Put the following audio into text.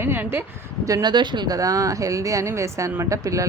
అంటే జొన్న దోశలు కదా, హెల్దీ అని వేసాను అనమాట పిల్లలు.